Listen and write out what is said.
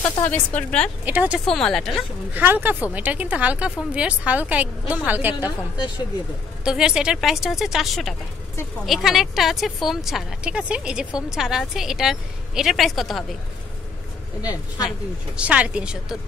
কত হবে স্পোর্টস ব্রার? এটা হচ্ছে ফোমওয়ালাটা না, হালকা ফোম, এটা কিন্তু হালকা ফোম ভিউয়ার্স, হালকা, একদম হালকা একটা ফোম। তো ভিউয়ার্স এটার প্রাইসটা হচ্ছে 400 টাকা। এখানে একটা আছে ফোম ছাড়া, ঠিক আছে, এই যে ফোম ছাড়া আছে, এটার প্রাইস কত হবে? 350। 350। তো।